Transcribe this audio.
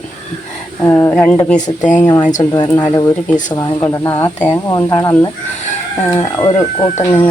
2 piece തേങ്ങ വാങ്ങിച്ചുകൊണ്ട് വരണം, അല്ലെങ്കിൽ ഒരു പീസ് വാങ്ങിക്കൊണ്ട് വരണം. ആ തേങ്ങ കൊണ്ടാണ് അന്ന് ഒരു കൂട്ടം.